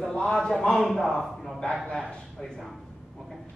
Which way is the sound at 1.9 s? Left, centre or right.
Centre.